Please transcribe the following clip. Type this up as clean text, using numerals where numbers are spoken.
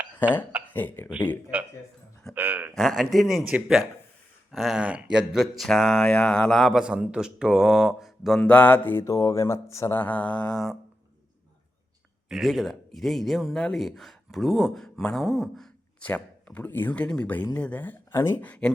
అంటే నేను చెప్పా, యద్వచ్ఛాయాలాభ సంతుష్టో ద్వంద్వాతీతో విమత్సర. ఇదే కదా, ఇదే ఉండాలి. ఇప్పుడు మనం ఇప్పుడు ఏమిటంటే మీకు భయం లేదా అని.